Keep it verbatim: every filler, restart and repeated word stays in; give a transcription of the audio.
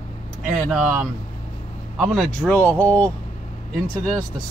And um, I'm gonna drill a hole into this, the